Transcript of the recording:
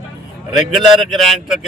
Regular గ్రాంట్ల.